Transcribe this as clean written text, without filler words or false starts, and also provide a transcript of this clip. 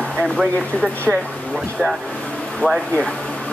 And bring it to the chest. Watch that right here.